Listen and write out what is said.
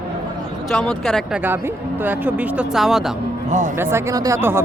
চমৎকার একটা গাভী। তো 120 তো চাওয়া দাম, বেচা কেনা তো এত হবে।